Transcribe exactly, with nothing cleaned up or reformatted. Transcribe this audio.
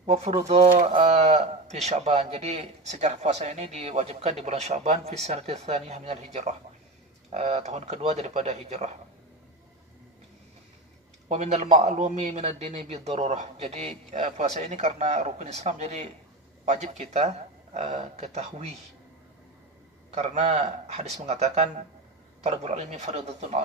Wa furudha uh, fi Sya'ban. Jadi sejarah puasa ini diwajibkan di bulan Sya'ban fi sanati tsaniyah minal hijrah. Uh, tahun kedua daripada hijrah. Wa minal ma'lumi minad dini bid-darurah. Jadi uh, puasa ini karena rukun Islam, jadi wajib kita uh, ketahui. Karena hadis mengatakan talabul ilmi fardhatun.